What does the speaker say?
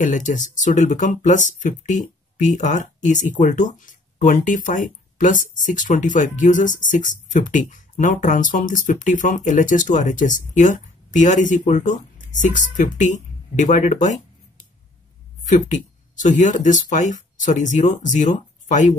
LHS. So it will become plus 50 PR is equal to 25 plus 625 gives us 650. Now transform this 50 from LHS to RHS. Here PR is equal to 650 divided by 50. So here this 5, sorry, 0, 0, 5,